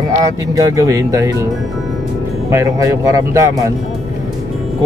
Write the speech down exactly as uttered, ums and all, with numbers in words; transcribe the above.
Ang ating gagawin, dahil mayroon kayong karamdaman,